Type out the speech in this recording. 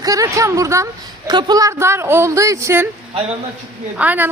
Çıkarırken buradan kapılar dar olduğu için Hayvanlar çıkmıyor. Aynen.